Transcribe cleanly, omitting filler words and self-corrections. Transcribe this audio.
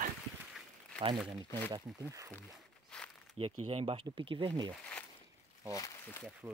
Ai, meus amigos, tem lugar que não tem folha. E aqui já é embaixo do piqui vermelho. Ó, esse aqui é a flor.